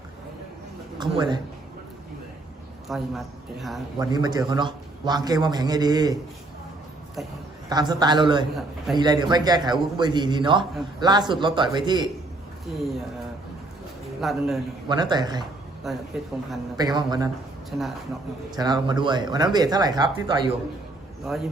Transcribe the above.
เขามวยอะไร ต่อยหมัดเตะขา วันนี้มาเจอเขาเนาะวางเกมวางแผนไงดี เตะ ตามสไตล์เราเลย ครับ มีอะไรเดี๋ยวค่อยแก้ไขวุ้นเวทีดีเนาะ ครับ ล่าสุดเราต่อยไปที่ ที่ราชดำเนินครับ วันนั้นต่อยกับใคร ต่อยกับเพชรพงษ์พันธ์ครับ เป็นไงบ้างวันนั้น ชนะน็อกครับ ชนะลงมาด้วย วันนั้นเวทเท่าไหร่ครับที่ต่อยอยู่ 120